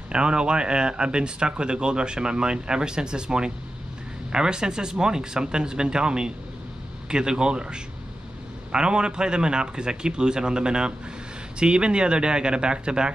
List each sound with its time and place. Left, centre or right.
0.1 s a man's voice: right